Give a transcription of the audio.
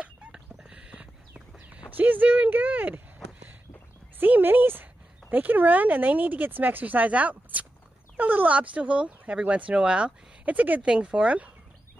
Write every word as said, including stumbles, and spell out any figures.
She's doing good. See, minis, they can run and they need to get some exercise out. A little obstacle every once in a while. It's a good thing for them.